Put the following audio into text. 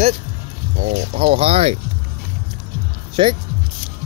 Sit. Oh, hi. Shake.